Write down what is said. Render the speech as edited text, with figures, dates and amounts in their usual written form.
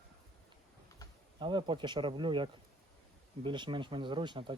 Але поки що роблю як більш-менш мені зручно, так.